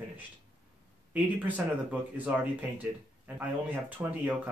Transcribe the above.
Finished. 80% of the book is already painted, and I only have 20 yokai.